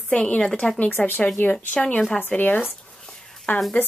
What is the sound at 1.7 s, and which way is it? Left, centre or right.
Speech, left.